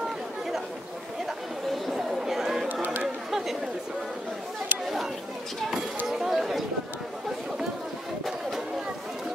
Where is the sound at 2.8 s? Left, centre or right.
Right.